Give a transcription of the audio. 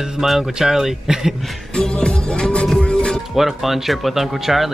This is my Uncle Charlie. What a fun trip with Uncle Charlie.